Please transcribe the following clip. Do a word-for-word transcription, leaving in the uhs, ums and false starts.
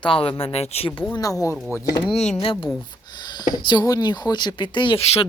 Питали мене, чи був на городі. Ні, не був. Сьогодні хочу піти, якщо.